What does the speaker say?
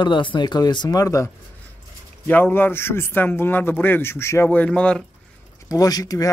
Da aslında yakalayasım var da. Yavrular şu üstten, bunlar da buraya düşmüş ya. Bu elmalar bulaşık gibi.